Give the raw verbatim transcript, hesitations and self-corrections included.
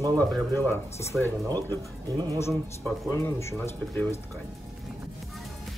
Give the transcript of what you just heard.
Смола приобрела состояние на отлип, и мы можем спокойно начинать приклеивать ткань.